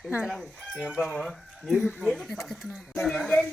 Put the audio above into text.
ఏం పాము? వెతుకుతున్నాను.